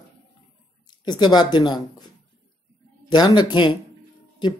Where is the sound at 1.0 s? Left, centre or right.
Centre.